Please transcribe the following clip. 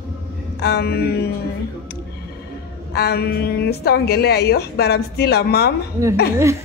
Sitaongelea hiyo, but I'm still a mom.